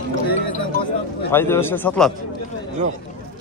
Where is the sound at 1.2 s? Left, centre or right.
Centre.